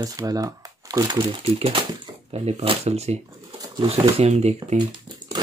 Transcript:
10 वाला कुरकुरे, ठीक है, पहले पार्सल से। दूसरे से हम देखते हैं।